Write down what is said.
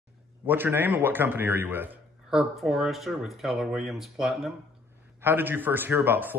What's your name and what company are you with? Herb Forrester with Keller Williams Platinum. How did you first hear about